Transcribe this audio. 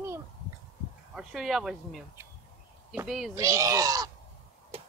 А что я возьми? Тебе и завезу.